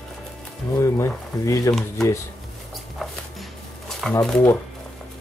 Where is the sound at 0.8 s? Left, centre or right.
Left.